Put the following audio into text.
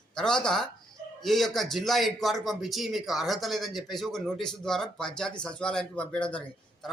తర్వాత ఈ యొక్క జిల్లా హెడ్ క్వార్టర్ పంపించి మీకు అర్హత లేదని చెప్పేసి ఒక నోటీసు ద్వారా పంచాయతీ సచివాలయానికి పంపించడం జరిగింది.